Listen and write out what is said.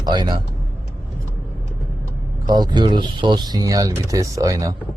Ayna. Kalkıyoruz. Sol sinyal, vites, ayna.